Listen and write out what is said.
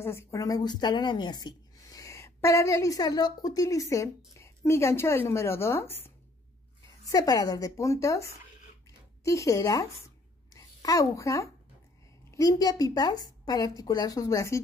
Así. Bueno, me gustaron a mí así. Para realizarlo utilicé mi gancho del número 2, separador de puntos, tijeras, aguja, limpia pipas para articular sus bracitos.